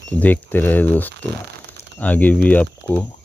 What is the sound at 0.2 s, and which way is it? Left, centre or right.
Speech, centre.